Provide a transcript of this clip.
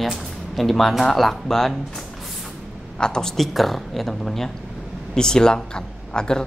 Ya, yang dimana lakban atau stiker ya teman-teman ya disilangkan agar